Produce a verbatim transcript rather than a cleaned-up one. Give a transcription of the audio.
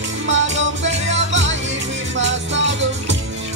Ma come a vai prima stato?